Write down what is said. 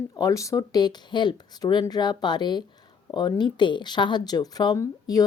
Also take help, স্টুডেন্টরা পারে নিতে সাহায্য, ফ্রম your.